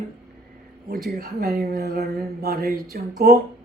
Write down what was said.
오직 하나님의 나라는 말에 있지 않고.